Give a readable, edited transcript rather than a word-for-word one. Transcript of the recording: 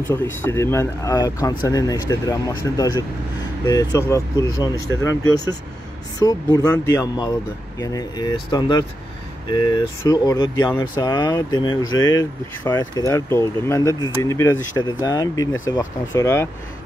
Çox istidir. Mən kondisionerlə işlədirəm maşını, daha çox vaxt qrujon işlədirəm. Görürsüz, su buradan dayanmalıdır. Yəni standart su orada dayanırsa, demək uje bu kifayət qədər doldu. Mən də düzdür, indi biraz işlədəcəm. Bir neçə vaxtdan sonra.